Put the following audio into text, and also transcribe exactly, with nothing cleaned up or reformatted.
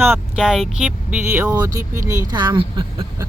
อบใจคลิปวิดีโอที่พี่นีทำ